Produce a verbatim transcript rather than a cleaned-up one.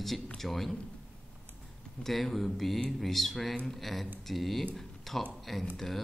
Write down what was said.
Rigid joint. There will be restraint at the top and the